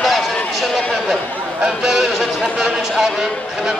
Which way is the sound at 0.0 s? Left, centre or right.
Centre.